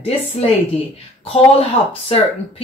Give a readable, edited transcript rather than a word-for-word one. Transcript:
This lady called up certain